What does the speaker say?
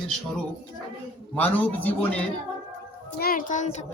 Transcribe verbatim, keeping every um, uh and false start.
স্বরূপ মানব জীবনের।